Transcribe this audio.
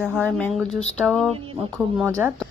হয়, ম্যাঙ্গো জুসটাও খুব মজা।